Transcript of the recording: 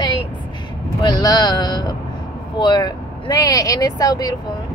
Thanks for love, for man, and it's so beautiful.